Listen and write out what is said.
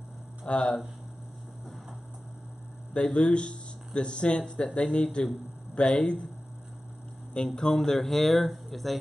They lose the sense that they need to bathe and comb their hair if they